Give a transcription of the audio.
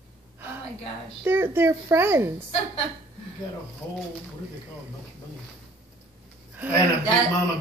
Oh my gosh. They're friends. You got a whole, what do they call it, bunch of bunnies. And a big mama.